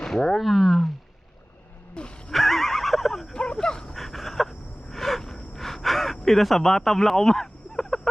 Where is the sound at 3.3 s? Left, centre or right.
Left.